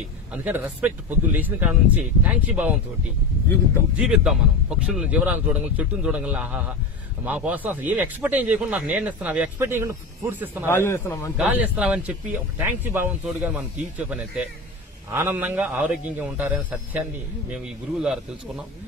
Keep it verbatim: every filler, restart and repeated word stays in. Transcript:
అందుకని రెస్పెక్ట్ పొద్దున్న లేచిన కాడ నుంచి thanks భావంతో జీవిద్దాం జీవిద్దాం మనం. పక్షులను జీవరాలు చూడగలం, చెట్టును చూడగలం, ఆహాహా మా కోసం అసలు ఏమి ఎక్స్పెక్ట్ ఏం చేయకుండా నాకు నేను ఇస్తున్నావు, ఎక్స్పెక్ట్ చేయకుండా ఫ్రూట్స్ ఇస్తున్నావు, గాలిని ఇస్తున్నాం, గాలి ఇస్తున్నావని చెప్పి ఒక thanks భావంతో మనం జీవించే పని అయితే ఆనందంగా ఆరోగ్యంగా ఉంటారనే సత్యాన్ని మేము ఈ గురువుల ద్వారా తెలుసుకున్నాం.